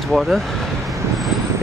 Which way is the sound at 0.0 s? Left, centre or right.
Centre.